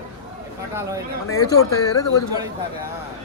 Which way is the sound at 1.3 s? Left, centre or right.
Left.